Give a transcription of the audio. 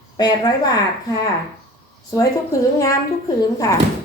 800 บาทค่ะ สวยทุกผืนงามทุกผืนค่ะ